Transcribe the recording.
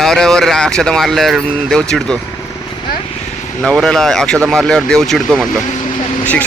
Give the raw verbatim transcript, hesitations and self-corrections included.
नवऱ्यावर अक्षता मारल्यावर देव चिडतो. नवऱ्याला अक्षता मारल्यावर देव चिडतो म्हटलं. शिक्षा.